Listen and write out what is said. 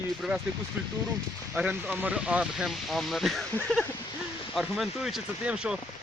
Привести якусь культуру, аргументуючи це тим, що.